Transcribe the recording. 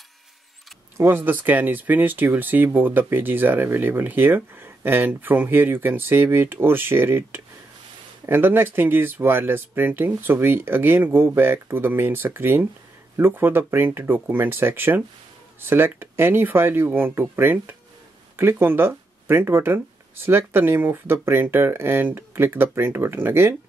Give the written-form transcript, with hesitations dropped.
Once the scan is finished, you will see both the pages are available here, and from here you can save it or share it. And the next thing is wireless printing. So we again go back to the main screen, look for the print document section, select any file you want to print, click on the print button, select the name of the printer and click the print button again.